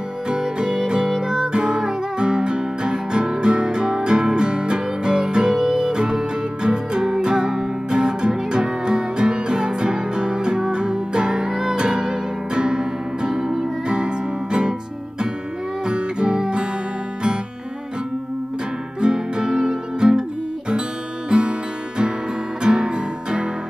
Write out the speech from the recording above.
君の声が今も胸に響くよ。それは癒さまよう影。君は少し泣いた。あの時見えなかった。